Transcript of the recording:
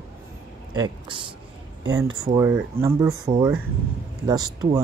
X. And for number 4, last one.